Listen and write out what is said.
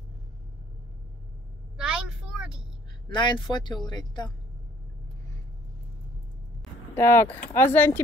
9:40. 9:40 already, да. Так, азань.